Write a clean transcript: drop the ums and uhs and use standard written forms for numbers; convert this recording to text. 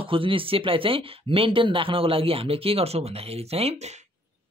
खोज्ने सेपलाई चाहिँ मेन्टेन राख्नको लागि हामीले के गर्छौँ भन्दाखेरि चाहिँ।